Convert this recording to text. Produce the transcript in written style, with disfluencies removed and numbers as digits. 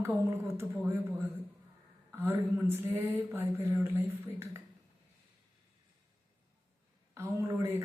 அவங்களுக்கு ஒத்து போகவே போகாது. ஆர்குமெண்ட்ஸ்லேயே பாதி பேரோட லைஃப் போயிட்டுருக்கு. அவங்களுடைய.